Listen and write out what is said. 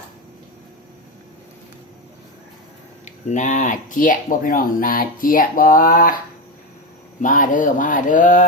หน้าเจี๊ยะบ่พี่น้องหน้าเจี๊ยะบ่ มาเด้อมาเด้